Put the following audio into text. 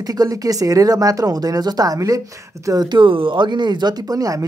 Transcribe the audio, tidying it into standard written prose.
इथिकल्ली case हेरेर मात्र हुँदैन। जस्तो हामीले त्यो अघि नै जति पनि हामी।